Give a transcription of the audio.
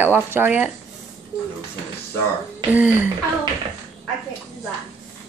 Got lockjaw yet? No, sir. Oh, I can't do that.